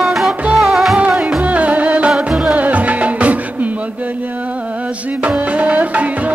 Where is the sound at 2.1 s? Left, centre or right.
Centre.